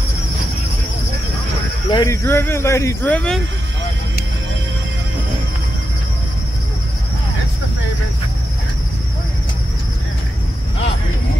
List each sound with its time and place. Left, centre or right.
1.9 s speech: centre